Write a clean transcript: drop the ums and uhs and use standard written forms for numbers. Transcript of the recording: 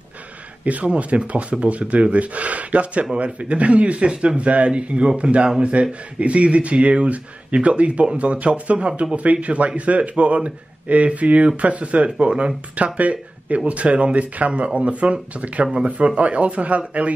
It's almost impossible to do this. You have to take my word for it. The menu system's there and you can go up and down with it. It's easy to use. You've got these buttons on the top. Some have double features like your search button. If you press the search button and tap it, it will turn on this camera on the front, to the camera on the front. Oh, it also has